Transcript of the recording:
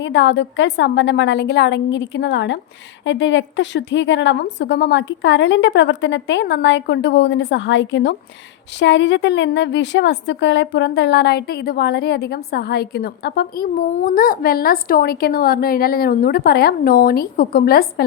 ധാതുക്കൾ സമ്പന്നമാണ് അല്ലെങ്കിൽ അടങ്ങിയിരിക്കുന്നതാണ്. ഇത് രക്തശുദ്ധീകരണവും സുഗമമാക്കി കരളിൻ്റെ പ്രവർത്തനത്തെ നന്നായി കൊണ്ടുപോകുന്നതിന് സഹായിക്കുന്നു. ശരീരത്തിൽ നിന്ന് വിഷവസ്തുക്കളെ പുറന്തള്ളാനായിട്ട് ഇത് വളരെയധികം സഹായിക്കുന്നു. അപ്പം ഈ 3 വെൽനസ് ടോണിക് എന്ന് പറഞ്ഞു കഴിഞ്ഞാൽ ഞാൻ ഒന്നുകൂടി പറയാം. നോനി, കുക്കുംപ്ലസ്.